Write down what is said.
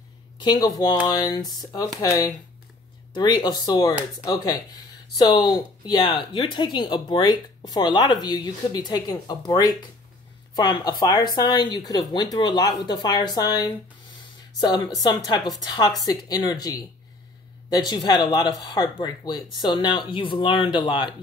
King of Wands. Okay. Three of Swords. Okay. So, yeah, you're taking a break. For a lot of you, you could be taking a break from a fire sign. You could have went through a lot with the fire sign. Some type of toxic energy that you've had a lot of heartbreak with. So now you've learned a lot.